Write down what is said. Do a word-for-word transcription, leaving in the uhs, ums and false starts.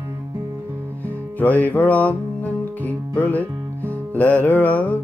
Drive her on and keep her lit, let her out.